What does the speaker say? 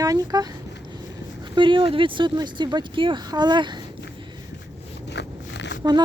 Нянька в період відсутності батьків, але вона.